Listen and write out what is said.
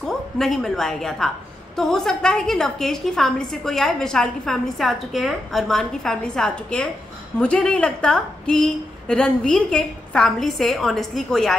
को नहीं मिलवाया गया था। तो हो सकता है कि लवकेश की फैमिली से कोई आए, विशाल की फैमिली से आ चुके हैं, अरमान की फैमिली से आ चुके हैं। मुझे नहीं लगता कि रणवीर के फैमिली से ऑनेस्टली कोई आए।